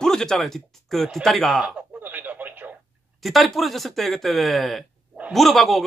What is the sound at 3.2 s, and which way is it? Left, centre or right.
Speech, centre.